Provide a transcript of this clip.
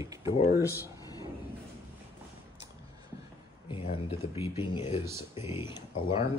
Doors. And the beeping is a alarm